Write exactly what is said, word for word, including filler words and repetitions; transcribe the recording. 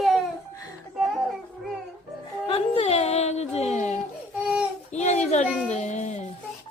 안 돼, 그지? 이한이 자리인데.